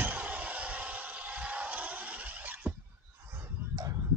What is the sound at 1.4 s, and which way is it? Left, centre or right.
Crowd, centre.